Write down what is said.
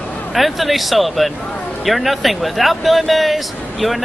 Anthony Sullivan, you're nothing without Billy Mays, you are